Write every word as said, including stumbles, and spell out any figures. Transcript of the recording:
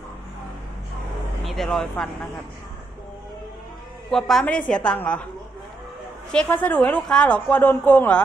มีแต่รอยฟันนะครับ กลัวป้าไม่ได้เสียตังค์เหรอ เช็คพัสดุให้ลูกค้าเหรอ กลัวโดนโกงเหรอ